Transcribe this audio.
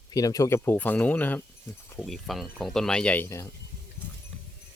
พี่นำโชคจะผูกฝั่งนู้นนะครับ ผูกอีกฝั่งของต้นไม้ใหญ่นะครับ